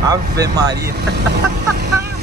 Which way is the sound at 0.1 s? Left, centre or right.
Centre.